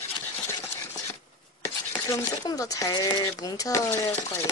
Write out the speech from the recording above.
그럼 조금 더 잘 뭉쳐질 거예요.